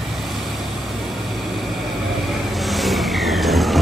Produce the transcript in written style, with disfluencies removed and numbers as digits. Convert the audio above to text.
(no speech)